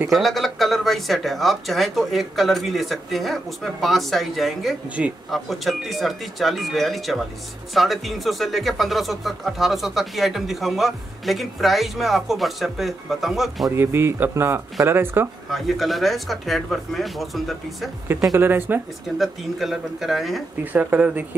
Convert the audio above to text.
ठीक है। अलग अलग colour wise set है, आप चाहें तो एक कलर भी ले सकते हैं, उसमें 5 साइज आएंगे जी। आपको 36, 38, 40, 42, 44, 350 से लेके 1500 तक, 1800 तक की आइटम दिखाऊंगा, लेकिन प्राइस मैं आपको व्हाट्सएप पे बताऊंगा। और ये भी अपना कलर है इसका? हाँ, ये कलर है इसका, थ्रेड वर्क में है, बहुत सुंदर पीस है। कितने कलर है इसमें? इसके अंदर 3 कलर बनकर आए हैं। तीसरा कलर देखिए।